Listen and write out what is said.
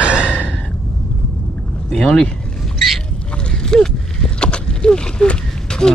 Bien, Oli.